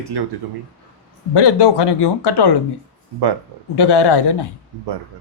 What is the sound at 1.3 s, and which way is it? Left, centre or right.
Speech, left.